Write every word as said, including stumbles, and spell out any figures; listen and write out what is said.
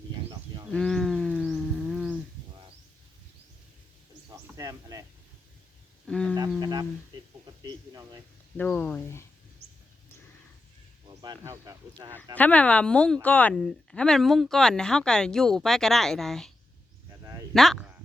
มีหยังดอกพี่น้อง อืม ว่าเป็นสองแซมอะไร อื กระดับกระดับติดปกติพี่น้องเลย โดย ว่าบ้านเฮากับอุตสาหกรรม ถ้ามันว่ามุ่งก่อนถ้ามันมุ่งก่อนเนี่ยเฮาก็อยู่ไปก็ได้ได้ ก็ได้ เนาะ ว่า